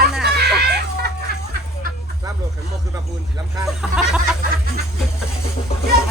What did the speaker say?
รับโหลดขันบ่คือมาพูนสีลำคาญ